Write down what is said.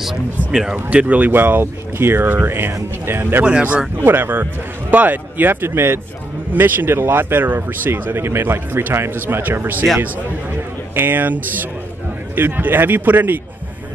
You know, did really well here, and everyone whatever. But you have to admit, Mission did a lot better overseas. I think it made like 3 times as much overseas. Yeah. And have you put any?